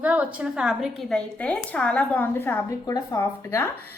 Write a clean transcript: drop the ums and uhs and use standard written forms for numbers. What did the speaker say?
వచ్చిన ఫ్యాబ్రిక్ ఇదైతే చాలా బాగుంది. ఫ్యాబ్రిక్ కూడా సాఫ్ట్గా.